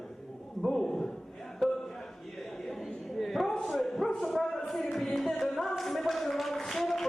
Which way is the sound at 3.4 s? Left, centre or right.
Centre.